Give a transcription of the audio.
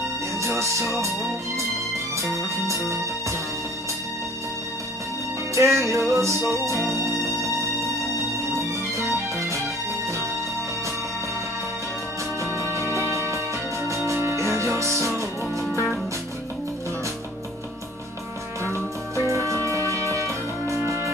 In your soul. In your soul. In your soul.